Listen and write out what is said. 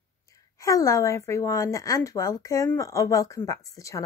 Hello everyone and welcome or welcome back to the channel.